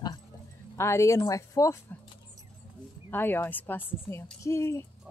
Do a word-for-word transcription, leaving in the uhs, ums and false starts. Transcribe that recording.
A areia não é fofa? Aí, ó, espaçozinho aqui.